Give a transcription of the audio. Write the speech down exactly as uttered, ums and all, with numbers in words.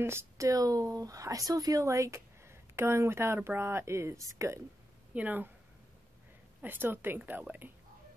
Still, I still feel like going without a bra is good, you know? I still think that way.